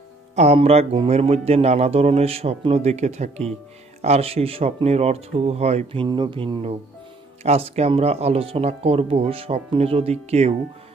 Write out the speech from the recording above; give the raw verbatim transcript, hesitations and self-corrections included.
আমরা ঘুমের মধ্যে নানা ধরনের স্বপ্ন দেখে থাকি, আর সেই স্বপ্নের অর্থ হয় ভিন্ন ভিন্ন। আজকে আমরা আলোচনা করব স্বপ্নে যদি কেউ।